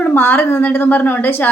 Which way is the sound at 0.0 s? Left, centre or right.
Left.